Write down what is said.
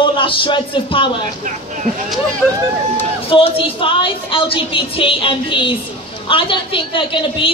Last shreds of power. 45 LGBT MPs. I don't think they're going to be